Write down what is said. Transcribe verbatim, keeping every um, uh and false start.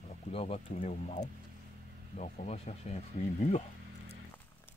La couleur va tourner au marron. Donc on va chercher un fruit mûr.